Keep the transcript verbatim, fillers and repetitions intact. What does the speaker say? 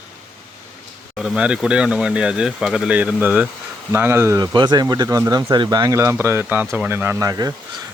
ஒரு மாதிரி குடை ஒன்று வேண்டியாச்சு, பக்கத்தில் இருந்தது. நாங்கள் பர்சையும் விட்டுட்டு வந்துட்டோம். சரி, பேங்கில் தான் அப்புறம் ட்ரான்ஸ்ஃபர் பண்ணி அண்ணாக்கு.